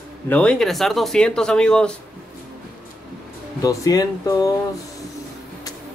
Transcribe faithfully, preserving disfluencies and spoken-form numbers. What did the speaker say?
Le voy a ingresar doscientos, amigos. doscientos.